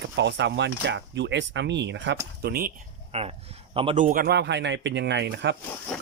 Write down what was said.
กระเป๋า 3 วันจาก US Army นะครับ ตัวนี้ เรามาดูกันว่าภายในเป็นยังไงนะครับ